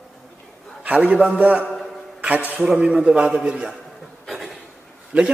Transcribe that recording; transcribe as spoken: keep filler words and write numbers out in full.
Haligi banda qaytib so'ramayman deb va'da bergan. Lekin.